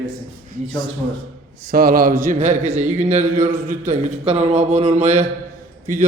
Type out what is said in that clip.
Gelsin. İyi çalışmalar. Sağ ol abicim. Herkese iyi günler diliyoruz. Lütfen YouTube kanalıma abone olmayı, video